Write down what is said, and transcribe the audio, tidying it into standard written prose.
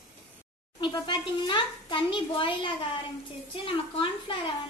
இப்போ பார்த்தீங்கன்னா தண்ணி பாயில் ஆக ஆரம்பிச்சிருச்சு. நம்ம கார்ன்ஃப்ளவரை